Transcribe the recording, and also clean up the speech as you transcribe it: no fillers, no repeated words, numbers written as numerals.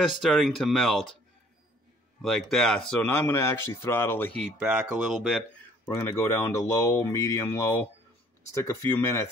It's starting to melt like that. So now I'm going to actually throttle the heat back a little bit. We're going to go down to low, medium, low. This took a few minutes.